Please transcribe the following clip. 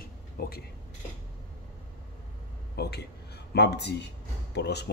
Ok. Ok. M ap di Pòlòs.